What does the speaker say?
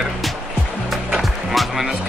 Más o menos.